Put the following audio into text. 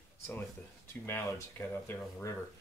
Sound like the two mallards I got out there on the river.